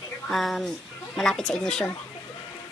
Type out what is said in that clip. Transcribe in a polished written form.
Malapit sa ignition.